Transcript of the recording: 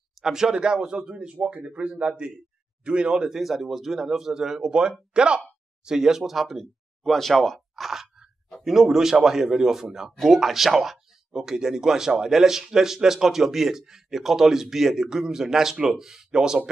I'm sure the guy was just doing his work in the prison that day, doing all the things that he was doing, and all of a sudden, oh boy, get up. Say, yes, what's happening? Go and shower. Ah, you know we don't shower here very often now. Go and shower. Okay, then you go and shower. Then let's cut your beard. They cut all his beard. They give him some nice clothes. There was some